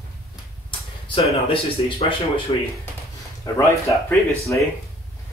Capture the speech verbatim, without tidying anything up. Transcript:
So now this is the expression which we arrived at previously.